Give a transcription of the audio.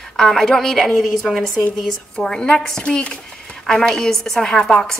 I don't need any of these, but I'm going to save these for next week. I might use some half boxes.